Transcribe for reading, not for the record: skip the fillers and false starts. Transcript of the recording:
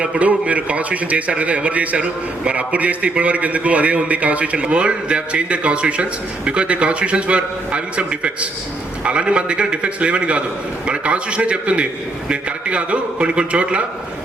అప్పుడు మీరు కాన్స్టిట్యూషన్ చేశారు కదా, ఎవరు చేశారు? మరి అప్పుడు చేస్తే ఇప్పటి వరకు ఎందుకు అదే ఉంది constitution? World, they have change their constitutions because the constitutions were having some defects. అలానే మన దగ్గర డిఫెక్ట్స్ లేవని కాదు, మన కాన్స్టిట్యూషన్ చెప్తుంది నేను కరెక్ట్ కాదు కొన్ని కొన్ని చోట్ల.